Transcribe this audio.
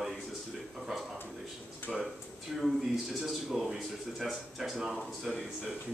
existed across populations. But through the statistical research, the taxonomical studies that